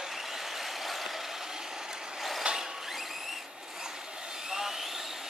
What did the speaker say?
8。